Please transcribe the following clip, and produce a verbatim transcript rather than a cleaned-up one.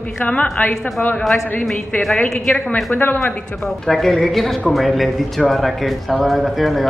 Pijama, ahí está Pau, acaba de salir y me dice: Raquel, ¿qué quieres comer? Cuenta lo que me has dicho, Pau. Raquel, ¿qué quieres comer? Le he dicho a Raquel. Salgo de la habitación, le digo: